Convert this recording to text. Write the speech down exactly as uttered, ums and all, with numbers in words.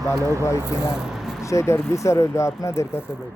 ভালো হয় কিনা সেটার বিচার হইল আপনাদের কাছে ভাই।